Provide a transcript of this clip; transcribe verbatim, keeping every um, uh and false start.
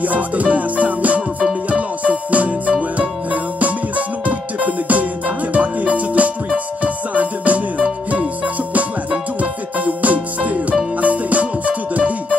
Since the last time you heard from me, I lost some friends. Well, hell, me and Snoop, we dipping again. Kept my ear to the streets, signed Eminem. He's triple platinum, doing fifty a week. Still, I stay close to the heat.